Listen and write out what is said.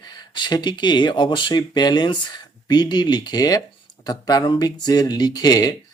সেটিকে অবশ্যই balance BD লিখে, অর্থাৎ প্রারম্ভিক জের লিখে।